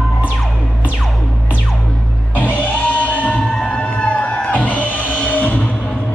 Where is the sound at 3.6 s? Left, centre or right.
Left.